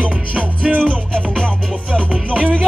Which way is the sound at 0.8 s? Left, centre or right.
Left.